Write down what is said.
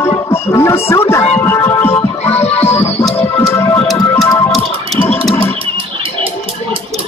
No soda.